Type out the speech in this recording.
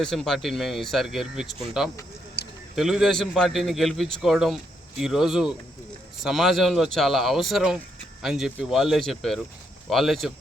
తెలుగుదేశం పార్టీని మేము ఈసారి గెలిపించుకుంటాం. తెలుగుదేశం పార్టీని గెలిపించుకోవడం ఈరోజు సమాజంలో చాలా అవసరం అని చెప్పి వాళ్ళే చెప్పారు. వాళ్ళే.